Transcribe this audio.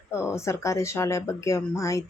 ಸರ್ಕಾರಿ ಶಾಲೆ ಬಗ್ಗೆ ಮಾಹಿತಿ.